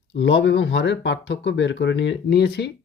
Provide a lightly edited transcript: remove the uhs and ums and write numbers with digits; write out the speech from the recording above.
লব এবং হরের পার্থক্য বের করে নিয়েছি।